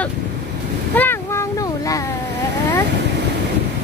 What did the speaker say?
ฝรั่งมองหนูเหรอ?